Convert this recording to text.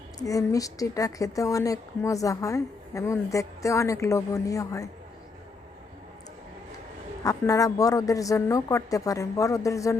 এই মিষ্টিটা খেতে অনেক মজা হয় এবং দেখতে অনেক লোভনীয় হয়। আপনারা বড়দের জন্য করতে পারেন, বড়দের জন্য।